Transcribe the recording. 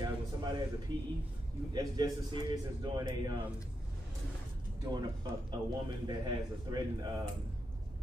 Guys, when somebody has a PE, that's just as serious as doing a woman that has a threatened.